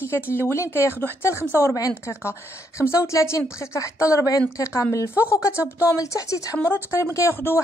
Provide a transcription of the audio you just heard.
الكيكات الأولين كياخذوا حتى ل 45 دقيقة، 35 دقيقة حتى ل 40 دقيقة من الفوق، وكتهبطوهم لتحت يتحمروا تقريبا كياخذوا.